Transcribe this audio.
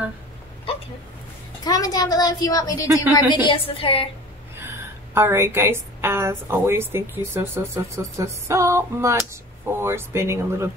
Okay. Comment down below if you want me to do more videos with her. Alright, guys, as always, thank you so, so, so, so, so, so much for spending a little